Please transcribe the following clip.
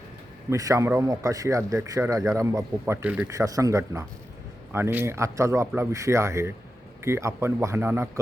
मी शामराव मोकाशी, अध्यक्ष, राजाराम बापू पाटील रिक्षा संघटना. आणि आजचा जो आपला विषय आहे की आपण वाहनांना.